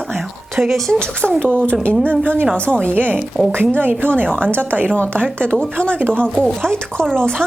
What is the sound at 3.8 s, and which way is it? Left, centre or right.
Speech, right.